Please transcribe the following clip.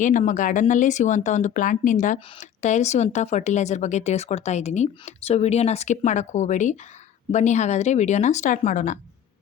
ನಮ್ಮ ಗಾರ್ಡನ್ನಲ್ಲೇ ಸಿಗುವಂಥ ಒಂದು ಪ್ಲಾಂಟ್ನಿಂದ ತಯಾರಿಸುವಂಥ ಫರ್ಟಿಲೈಸರ್ ಬಗ್ಗೆ ತಿಳಿಸ್ಕೊಡ್ತಾ ಇದ್ದೀನಿ. ಸೊ ವಿಡಿಯೋನ ಸ್ಕಿಪ್ ಮಾಡೋಕ್ಕೆ ಹೋಗಬೇಡಿ. ಬನ್ನಿ, ಹಾಗಾದರೆ ವಿಡಿಯೋನ ಸ್ಟಾರ್ಟ್ ಮಾಡೋಣ.